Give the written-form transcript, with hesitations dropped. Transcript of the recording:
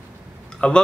I love